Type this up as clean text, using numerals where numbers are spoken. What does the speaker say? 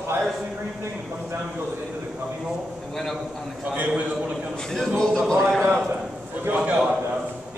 Higher than the green thing and comes down and goes into the cubby hole. It went up on the Okay, went up on the counter. It just rolled up on the Block out then. We'll Block out. Block out.